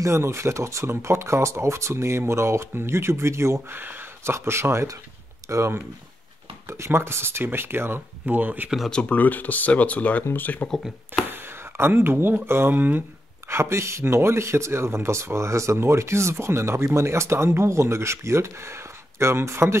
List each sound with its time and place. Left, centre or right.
0.0 s speech: right
6.7 s speech: right
8.6 s speech: centre
8.9 s speech: left
11.2 s speech: right
13.5 s speech: right